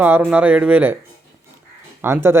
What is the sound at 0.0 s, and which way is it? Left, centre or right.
Speech, right.